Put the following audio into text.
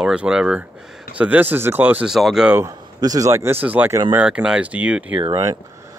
Whatever. So this is the closest I'll go. This is like an Americanized ute here, right?